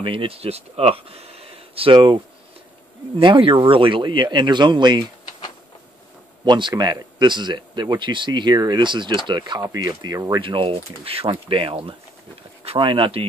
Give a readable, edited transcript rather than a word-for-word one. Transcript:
Mean, it's just, ugh. So now you're really, and there's only one schematic. This is it. That what you see here, this is just a copy of the original, shrunk down. I try not to